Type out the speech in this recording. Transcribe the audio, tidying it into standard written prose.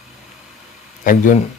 একজন।